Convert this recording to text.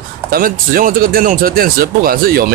咱们使用的这个电动车电池，不管是有没